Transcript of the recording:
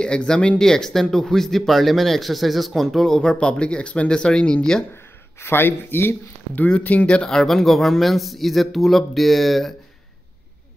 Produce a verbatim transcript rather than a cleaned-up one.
Examine the extent to which the Parliament exercises control over public expenditure in India. Five E. Do you think that urban governance is a tool of the